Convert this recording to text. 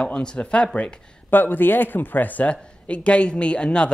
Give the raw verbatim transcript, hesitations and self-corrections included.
Onto the fabric, but with the air compressor, it gave me another